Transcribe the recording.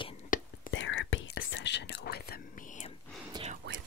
Therapy session with me, with